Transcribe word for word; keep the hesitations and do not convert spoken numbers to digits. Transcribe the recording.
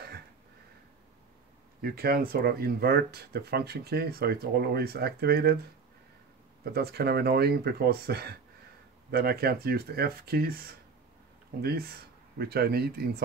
You can sort of invert the function key so it's always activated, but that's kind of annoying because then I can't use the F keys on these, which I need in some.